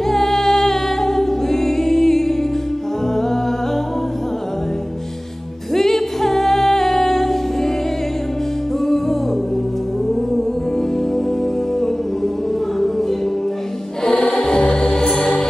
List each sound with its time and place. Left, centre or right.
0.0 s a capella: centre
5.7 s music: centre
8.8 s music: centre
14.1 s music: left